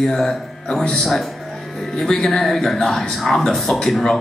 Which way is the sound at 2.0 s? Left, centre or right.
Centre.